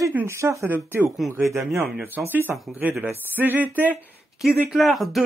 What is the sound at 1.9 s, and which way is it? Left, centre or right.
Speech, right.